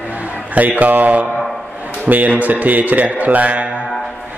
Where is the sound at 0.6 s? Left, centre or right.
Right.